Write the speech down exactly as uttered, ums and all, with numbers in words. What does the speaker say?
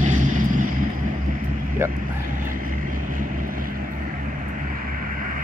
Yep.